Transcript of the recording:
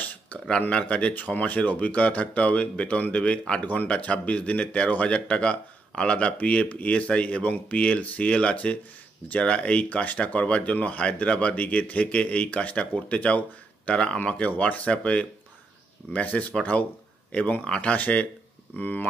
রান্নার কাজে 6 মাসের অভিজ্ঞতা থাকতে হবে। বেতন দেবে 8 ঘন্টা 26 দিনে 13,000 টাকা। আলাদা পিএফ, ইএসআই এবং পিএল সিএল আছে। যারা এই কাজটা করবার জন্য হায়দ্রাবাদে গিয়ে থেকে এই কাজটা করতে চাও, তারা আমাকে হোয়াটসঅ্যাপে মেসেজ পাঠাও এবং 28শে।